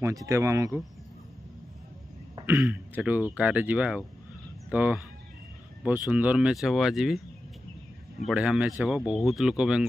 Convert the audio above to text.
ପହଞ୍ଚିତେ ହେବ ଆମକୁ, ସେଠୁ କାରରେ ଯିବା। ଆଉ ତ ବହୁତ ସୁନ୍ଦର ମ୍ୟାଚ୍ ହେବ ଆଜି ବି, ବଢ଼ିଆ ମ୍ୟାଚ୍ ହେବ। ବହୁତ ଲୋକ ବେଙ୍ଗଲ।